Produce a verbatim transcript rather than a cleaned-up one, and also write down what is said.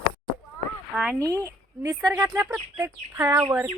आणि निसर्गातल्या प्रत्येक फळावर.